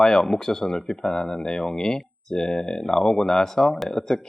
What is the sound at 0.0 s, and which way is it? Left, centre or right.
Speech, centre.